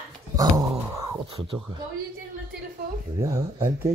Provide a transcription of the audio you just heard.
Oh, godverdomme. Kom je tegen de telefoon? Ja, en.